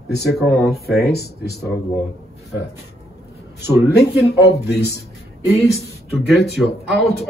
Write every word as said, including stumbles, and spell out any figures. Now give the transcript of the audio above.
The second one, fence. The third one, earth. So linking up this is to get your out.